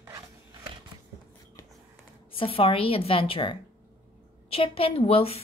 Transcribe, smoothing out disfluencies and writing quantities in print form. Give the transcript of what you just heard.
Safari Adventure. Chip and Wilf.